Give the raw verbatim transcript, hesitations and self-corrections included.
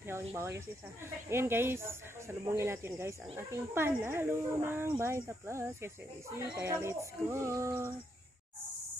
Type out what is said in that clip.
Healing bawal kasi isa. Ayan guys, salubungin natin guys ang aking panalo ng Vita Plus kasi B C. Kaya let's go!